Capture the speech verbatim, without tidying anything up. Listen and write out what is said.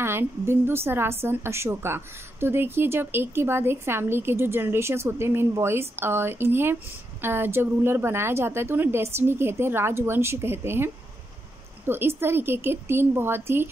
And Bindusara son Ashoka. तो देखिए, जब एक के बाद एक फैमिली के जो जनरेशन्स होते हैं, मेन बॉयज़, इन्हें जब रूलर बनाया जाता है तो उन्हें डेस्टिनी कहते हैं, राजवंश कहते हैं। तो इस तरीके के तीन बहुत ही।